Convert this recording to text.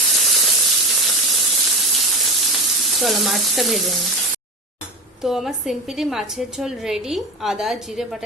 চলো মাছটা ভেজে নিই। তো আমার সিম্পলি মাছের ঝোল রেডি। আদা জিরে বাটা।